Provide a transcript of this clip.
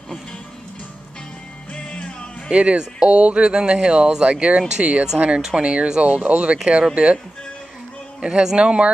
It is older than the hills. I guarantee it's 120 years old. Old vaquero bit. It has no mark.